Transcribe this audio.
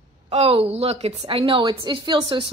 Oh, look, I know, it feels so small.